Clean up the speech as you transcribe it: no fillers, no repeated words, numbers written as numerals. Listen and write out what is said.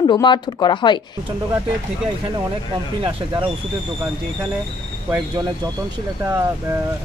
মারধর করা হয়। চন্দ্রঘাটের থেকে এখানে অনেক কমপ্লেন আসে যারা ওষুধের দোকান, যে এখানে কয়েকজনের যত্নশীল একটা।